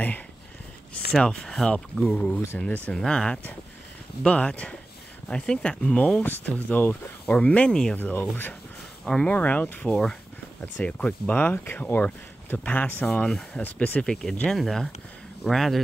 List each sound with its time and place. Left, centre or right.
1.1 s speech: centre
2.1 s speech: centre
7.9 s speech: left
9.0 s speech: centre
9.4 s speech: left
13.6 s speech: left
14.0 s speech: centre